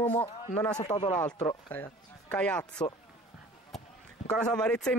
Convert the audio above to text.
Uomo non ha saltato l'altro. Caiazzo. Ancora Salvarezza in